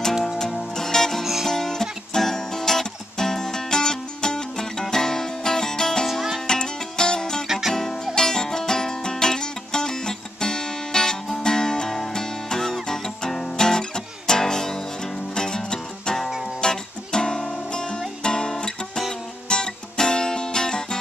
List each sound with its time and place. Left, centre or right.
0.4 s music: centre
1.2 s music: centre
1.5 s music: centre
7.4 s music: centre
7.7 s music: centre
18.2 s guitar: centre
19.5 s music: centre